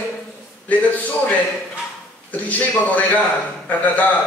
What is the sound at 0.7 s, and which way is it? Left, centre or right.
Speech, left.